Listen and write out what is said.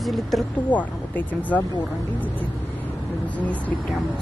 Тротуар вот этим забором, видите? Его занесли прямо.